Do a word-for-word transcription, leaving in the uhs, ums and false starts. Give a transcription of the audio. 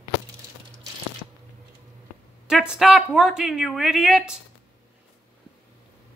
It's not working, you idiot!